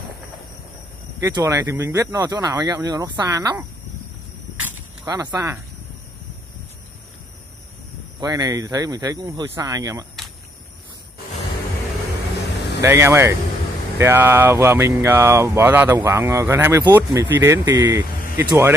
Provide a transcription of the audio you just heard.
Cái chùa này thì mình biết nó ở chỗ nào anh em, nhưng mà nó xa lắm, khá là xa. Quay này thì mình thấy cũng hơi xa anh em ạ. Đây anh em ơi, thì vừa mình bỏ ra tầm khoảng gần 20 phút mình phi đến thì cái chùa ở đây.